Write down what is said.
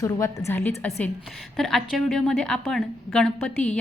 सुरुवात झालीच असेल. तर आजच्या व्हिडिओमध्ये आपण गणपती.